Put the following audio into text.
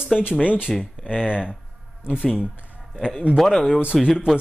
Constantemente, enfim, embora eu sugiro que